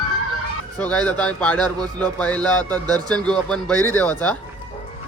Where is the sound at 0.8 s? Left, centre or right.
Centre.